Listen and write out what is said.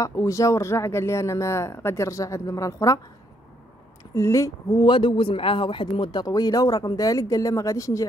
وجا ورجع قال لي أنا ما غادي نرجع عند المرأة الأخرى اللي هو دوز معاها واحد المدة طويلة، ورغم ذلك قال لها ما غاديش نجي.